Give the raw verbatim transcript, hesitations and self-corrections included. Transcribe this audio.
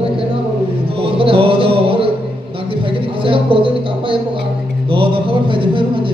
Do do dakti phaikhe kisa. Project ni kampai ko. Do do khabar phaidi phai.